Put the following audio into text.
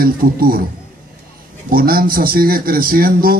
El futuro. Bonanza sigue creciendo.